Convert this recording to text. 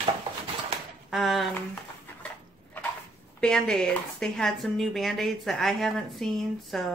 Band-Aids. They had some new Band-Aids that I haven't seen, so.